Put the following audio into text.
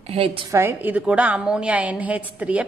H5 இது கூட ammonia NH3.